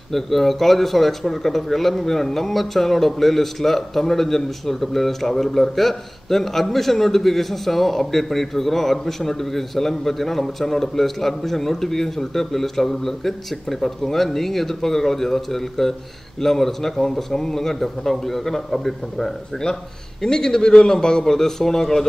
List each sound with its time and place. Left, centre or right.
0.1 s speech: centre
19.6 s a man's voice: centre